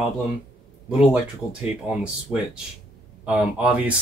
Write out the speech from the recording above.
Problem, little electrical tape on the switch. Obviously.